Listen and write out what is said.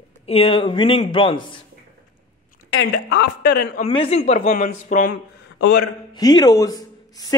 winning bronze. And after an amazing performance from our heroes.